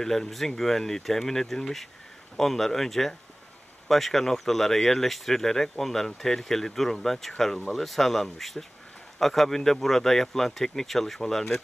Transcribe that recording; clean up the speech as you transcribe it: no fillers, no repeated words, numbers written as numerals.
Hemşehrilerimizin güvenliği temin edilmiş. Onlar önce başka noktalara yerleştirilerek onların tehlikeli durumdan çıkarılmaları sağlanmıştır. Akabinde burada yapılan teknik çalışmalar.